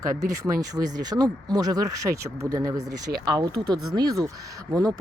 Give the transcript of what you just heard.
Більш-менш визріша. Ну, може, вершечок буде не визріший, а отут от знизу воно.